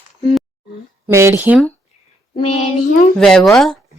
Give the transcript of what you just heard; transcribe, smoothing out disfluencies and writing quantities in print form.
Made him Made him waver.